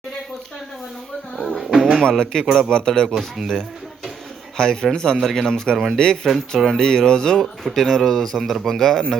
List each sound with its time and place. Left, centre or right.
1.4 s a sound: centre
1.6 s music: centre
2.0 s speech: centre
3.2 s speech: centre
4.5 s speech: centre
5.2 s speech: centre
5.5 s speech: centre
5.7 s speech: centre
6.7 s speech: centre
7.3 s speech: centre